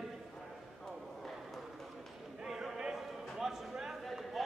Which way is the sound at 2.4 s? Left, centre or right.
Centre.